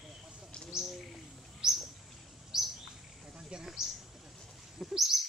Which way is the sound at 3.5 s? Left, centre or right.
Right.